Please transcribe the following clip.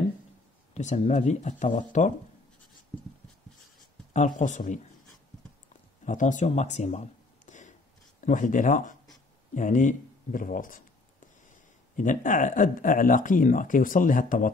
تسمى بالتوتر القصوي، la tension maximale، الوحدة ديالها يعني بالفولت. إذا أعلى قيمة كيوصل لها التوتر.